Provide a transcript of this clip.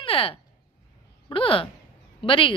ಬಿಡು ಬರೀ.